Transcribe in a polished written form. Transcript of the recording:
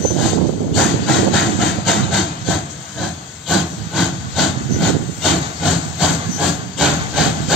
(no speech)